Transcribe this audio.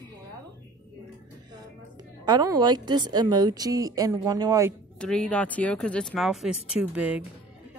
I don't like this emoji in One UI 3.0 because its mouth is too big.